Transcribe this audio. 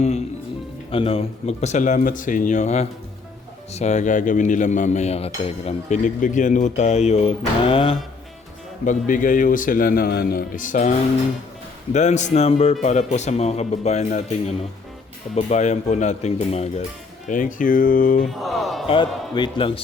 Ano, magpasalamat sa inyo ha sa gagawin nila mamaya, Katekram. Pinagbigyan ho tayo na magbigay ho sila ng ano, isang dance number para po sa mga kababayan nating ano, kababayan po nating Dumagat. Thank you. At wait lang.